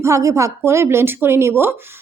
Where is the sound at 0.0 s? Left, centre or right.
Right.